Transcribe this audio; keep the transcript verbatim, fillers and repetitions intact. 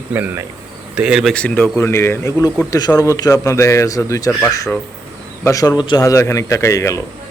Treatment নাই, তো এর ভ্যাকসিনটাও করে নিলেন। এগুলো করতে সর্বোচ্চ আপনার দেখা গেছে দুই চার পাঁচশো বা সর্বোচ্চ হাজার খানিক টাকাই গেল।